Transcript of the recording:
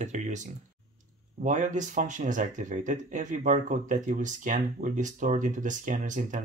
that you're using. While this function is activated, every barcode that you will scan will be stored into the scanner's internal